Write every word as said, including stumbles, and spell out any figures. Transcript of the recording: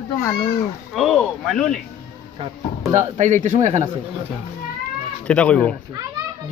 তো মানুষ। ও মানু নেই। তাই যাইতে সময় এখান আছে। কিতা কইব?